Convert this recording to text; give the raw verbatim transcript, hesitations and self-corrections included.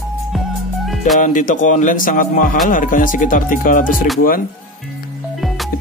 Dan di toko online sangat mahal, harganya sekitar tiga ratus ribuan.